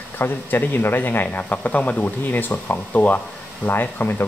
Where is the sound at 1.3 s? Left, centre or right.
Left.